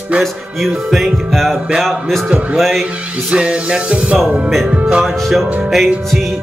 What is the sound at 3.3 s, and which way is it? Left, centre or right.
Music, right.